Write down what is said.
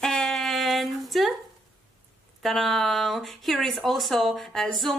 And ta-da! Here is also a zoom.